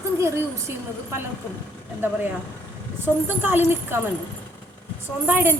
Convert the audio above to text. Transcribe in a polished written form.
കയറി യൂസ് ചെയ്യുന്നത് പലർക്കും എന്താ പറയുക, സ്വന്തം കാലിൽ നിൽക്കാന്നുണ്ട്, സ്വന്തം ഐഡന്റിറ്റി.